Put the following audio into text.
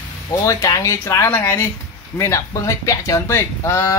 អូយការងារច្រើនណាស់ថ្ងៃនេះមានអ្នកពឹងឲ្យពាក់ច្រើនពេក។